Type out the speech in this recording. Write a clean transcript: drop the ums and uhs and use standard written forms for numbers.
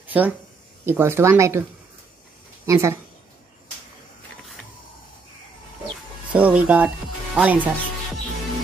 So equals to 1 by 2 answer. So we got all answers.